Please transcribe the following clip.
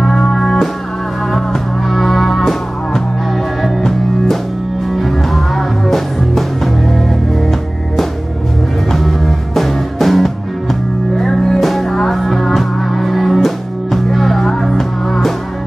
I will see. In the end, I smile.